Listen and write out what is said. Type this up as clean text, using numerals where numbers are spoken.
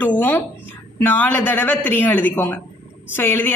2வும் 4 தடவை 3யும் எழுதிக்கோங்க. ஸோ எழுதி.